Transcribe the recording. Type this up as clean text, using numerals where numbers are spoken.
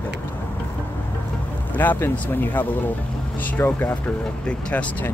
What happens when you have a little stroke after a big test 10